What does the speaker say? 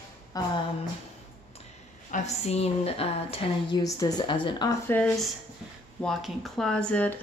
I've seen tenant use this as an office, walk-in closet.